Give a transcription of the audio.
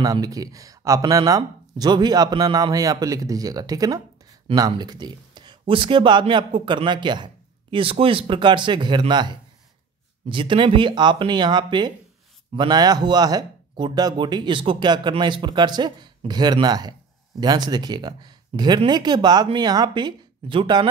नाम लिखिए, अपना नाम, जो भी अपना नाम है यहाँ पे लिख दीजिएगा, ठीक है ना, नाम लिख दिए। उसके बाद में आपको करना क्या है, इसको इस प्रकार से घेरना है। जितने भी आपने यहाँ पे बनाया हुआ है गुड्डा गुड्डी, इसको क्या करना है, इस प्रकार से घेरना है। ध्यान से देखिएगा, घेरने के बाद में यहाँ पे जुटाना।